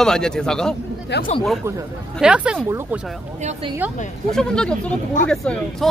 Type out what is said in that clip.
아니야, 대사가? 대학생 뭐로 꼬셔야 돼요? 대학생은 뭘로 꼬셔요? 대학생이요? 네. 꼬셔본 적이 없어갖고 모르겠어요. 저.